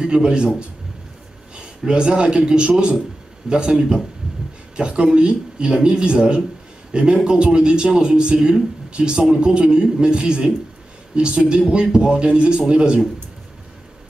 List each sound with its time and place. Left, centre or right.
0.0 s a man's voice: right
4.7 s speech: right